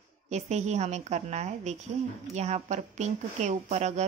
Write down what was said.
ऐसे ही हमें करना है। देखिए यहाँ पर पिंक के ऊपर अगर